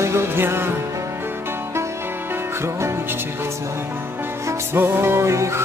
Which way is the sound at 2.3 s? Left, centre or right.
Right.